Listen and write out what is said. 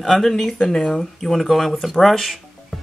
Underneath the nail, you want to go in with a brush.